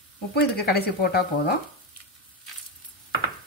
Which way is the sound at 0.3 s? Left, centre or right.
Left.